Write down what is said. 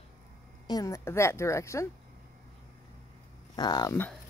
In that direction.